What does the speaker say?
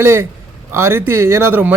ಆ ರೀತಿ ಏನಾದರೂ.